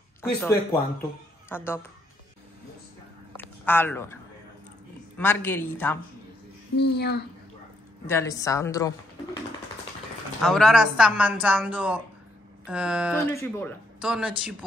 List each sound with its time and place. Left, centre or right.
0.2 s speech: centre
3.3 s a sound: centre
5.1 s speech: centre
6.8 s a woman's voice: left
8.1 s speech: centre
10.4 s speech: centre